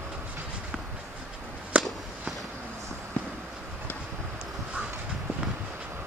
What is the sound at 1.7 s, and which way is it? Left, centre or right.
Walk, right.